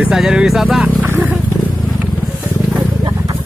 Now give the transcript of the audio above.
Bisa jadi wisata.